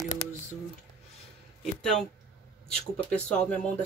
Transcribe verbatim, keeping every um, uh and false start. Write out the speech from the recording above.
Então, desculpa, pessoal, minha mão